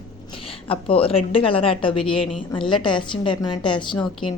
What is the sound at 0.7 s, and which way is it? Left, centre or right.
Speech, left.